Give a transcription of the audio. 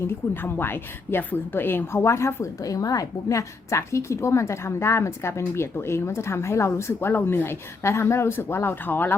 ที่คุณทำไหว อย่าฝืนตัวเอง เพราะว่าถ้าฝืนตัวเองเมื่อไหร่ปุ๊บเนี่ย จากที่คิดว่ามันจะทำได้ มันจะกลายเป็นเบียดตัวเอง มันจะทำให้เรารู้สึกว่าเราเหนื่อย และทำให้เรารู้สึกว่าเราท้อแล้ว